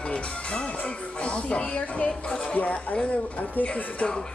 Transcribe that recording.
Nice. A CD or tape? Yeah, I don't know. I think this is going to be.